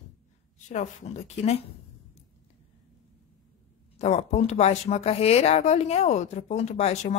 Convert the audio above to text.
Tirar o fundo aqui, né? Então, ó, ponto baixo uma carreira, a argolinha é outra. Ponto baixo uma